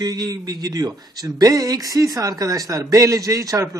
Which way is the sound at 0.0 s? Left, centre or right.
Right.